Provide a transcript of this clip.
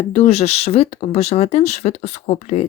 Дуже швидко, бо желатин швидко схоплюється.